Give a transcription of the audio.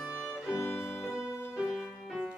(no speech)